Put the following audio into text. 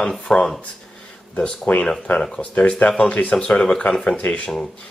Confront this Queen of Pentacles. There's definitely some sort of a confrontation.